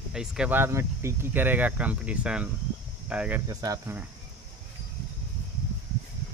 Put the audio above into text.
इसके बाद में टिकी करेगा कंपटीशन टाइगर के साथ में।